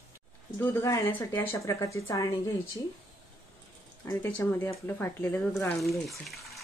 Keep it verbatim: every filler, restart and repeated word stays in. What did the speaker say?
दूध गाळण्यासाठी अशा प्रकारची चाळणी घ्यायची आणि त्याच्यामध्ये आपलं फाटलेलं दूध गाळून घ्यायचं.